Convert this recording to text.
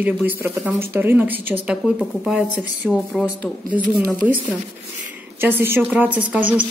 Быстро, потому что рынок сейчас такой, покупается все просто безумно быстро. Сейчас еще вкратце скажу, что